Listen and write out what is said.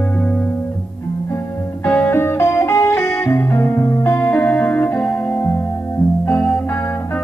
(no speech)